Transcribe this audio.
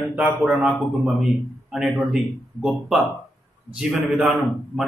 అంతా కూడా నా కుటుంబమే అనేటువంటి గొప్ప జీవన విధానం మన.